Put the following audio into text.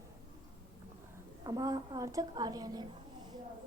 Ama artık Ariel'in.